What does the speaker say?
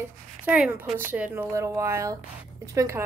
Sorry I haven't posted in a little while. It's been kind